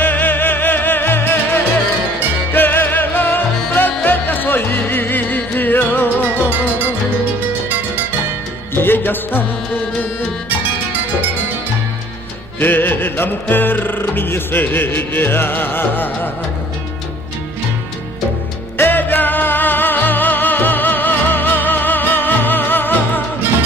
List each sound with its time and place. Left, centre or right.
0.0 s music: left
8.7 s music: left
12.5 s music: left
18.8 s music: left